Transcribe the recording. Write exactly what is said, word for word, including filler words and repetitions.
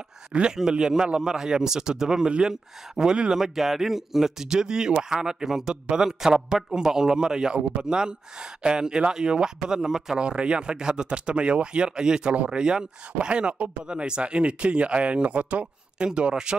Lix milyan meel la marahaya mise toddoba milyan, weli lama gaadhin natiijadii, waxaana dhiman dad badan, kala badh unbaa un la maraya ugu badnaan. Ilaa iyo wax badanna ma kala horeeyaan ragga hadda tartamaya, wax yar ayay kala horeeyaan, waxayna u badanaysaa inay Kenya ay noqoto in doorashada.